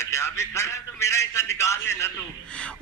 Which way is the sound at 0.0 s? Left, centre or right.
Centre.